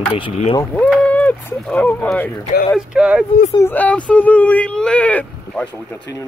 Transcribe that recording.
Basically, you know? What? Oh my gosh, guys, this is absolutely lit. All right, so we continue.